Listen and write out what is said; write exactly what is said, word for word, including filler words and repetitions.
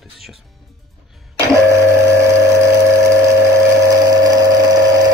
Сейчас.